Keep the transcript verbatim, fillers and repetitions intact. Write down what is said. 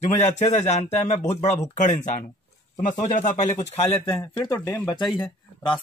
जो मुझे अच्छे से जानते हैं, मैं बहुत बड़ा भुक्खड़ इंसान हूँ। तो मैं सोच रहा था पहले कुछ खा लेते हैं, फिर तो डैम बचा ही है। रास्ता।